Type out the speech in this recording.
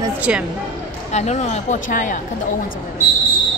This gym. No, no, no, chaya, cut the old ones over there.